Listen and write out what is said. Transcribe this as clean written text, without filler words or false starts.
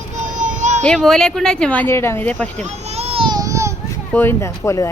ఏ పోలేకుండా వచ్చింది మంజీరా డ్యామ్, ఇదే first time. పోయిందా? పోలేదా?